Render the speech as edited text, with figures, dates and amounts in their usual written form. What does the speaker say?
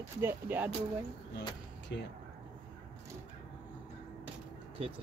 The other way. No, can't. It's